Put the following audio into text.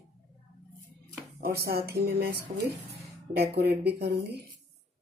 और साथ ही में मैं इसको भी डेकोरेट भी करूंगी।